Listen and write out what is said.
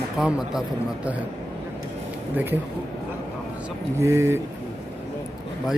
मुकाम अता फरमाता है। देखें ये भाई।